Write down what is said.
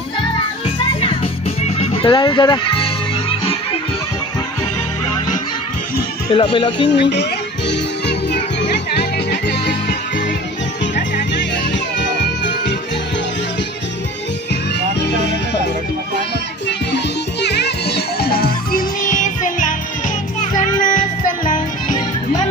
Dadah, dadah. Belok-belok gini. Sini senang, sana senang.